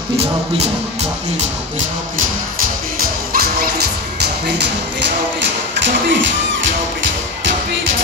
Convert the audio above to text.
Toppie.